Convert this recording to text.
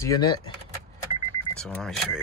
Unit. So let me show you.